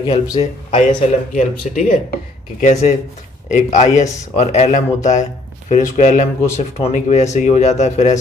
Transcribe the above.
की हेल्प से, ISLM की हेल्प से, ठीक है, कि कैसे एक IS और LM होता है, फिर इसको LM को शिफ्ट होने की वजह से ये हो जाता है, फिर।